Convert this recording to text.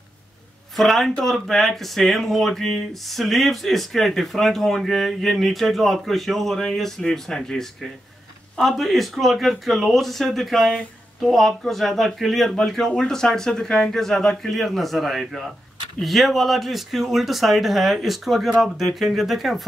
Front और back same होगी, sleeves इसके डिफरेंट होंगे। ये नीचे जो आपको शो हो रहे हैं ये स्लीव्स हैं जी इसके। अब इसको अगर क्लोज से दिखाएं तो आपको ज़्यादा क्लियर, बल्कि उल्ट साइड से दिखाएंगे ज़्यादा क्लियर नज़र आएगा। ये वाला जो इसकी उल्ट साइड है, इसको अगर आप देखेंगे, देखें।